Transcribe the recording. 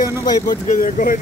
भाई पहुंच गए देखो।